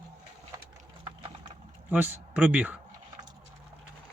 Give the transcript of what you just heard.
Ось пробіг.